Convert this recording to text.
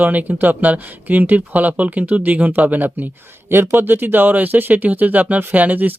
কারণে কিন্তু আপনার ক্রিমটির ফলাফল কিন্তু দ্বিগুণ পাবেন আপনি। এরপর যেটি দেওয়া রয়েছে সেটি হচ্ছে যে আপনার ফেয়ারনেস।